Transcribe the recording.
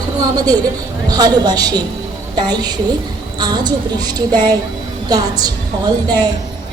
এখনো আমাদের ভালোবাসে, তাই সে আজও বৃষ্টি দেয়, গাছ ফল দেয়।